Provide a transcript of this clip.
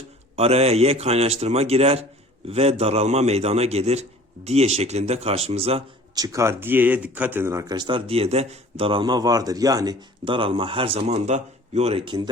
Araya Y kaynaştırma girer ve daralma meydana gelir. Diye şeklinde karşımıza çıkar. Diye'ye dikkat edin arkadaşlar. Diye'de daralma vardır. Yani daralma her zaman da yor ekinde.